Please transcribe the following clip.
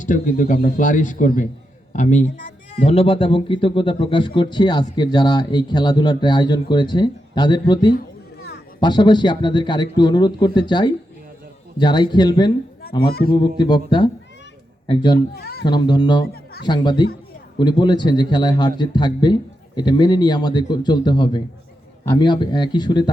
কিন্তু আপনার ফ্লারিশ করবে। আমি ধন্যবাদ এবং কৃতজ্ঞতা প্রকাশ করছি আজকের যারা এই খেলাধুলাটা আয়োজন করেছে তাদের প্রতি। পাশাপাশি আপনাদেরকে আরেকটু অনুরোধ করতে চাই, যারাই খেলবেন, আমার পূর্ববর্তী বক্তা একজন স্বনামধন্য সাংবাদিক, উনি বলেছেন যে খেলায় হার জিত থাকবে, এটা মেনে নিয়ে আমাদের চলতে হবে। আমি একই সুরে।